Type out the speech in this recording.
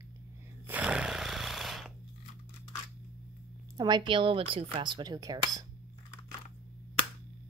That might be a little bit too fast, but who cares?